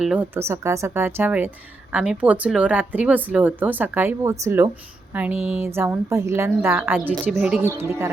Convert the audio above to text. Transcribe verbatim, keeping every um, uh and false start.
होतो सकाळ सकाळच्या वेळेत आम्ही पोचलो, रात्री बसलो होतो, सकाळी पोचलो आणि जाऊन पहिल्यांदा आजीची भेट घेतली, कारण.